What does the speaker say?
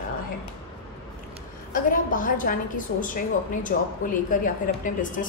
है। अगर आप बाहर जाने की सोच रहे हो अपने जॉब को लेकर या फिर अपने बिजनेस।